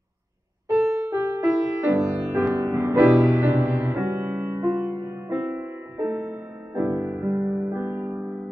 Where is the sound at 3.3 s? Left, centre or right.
Right.